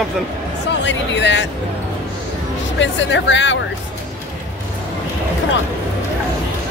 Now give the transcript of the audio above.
Something. I saw a lady do that. She's been sitting there for hours. Come on.